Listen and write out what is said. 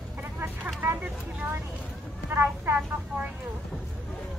It is with tremendous humility that I stand before you.